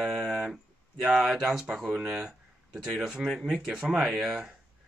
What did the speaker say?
Ja, Danspassion betyder för mycket för mig.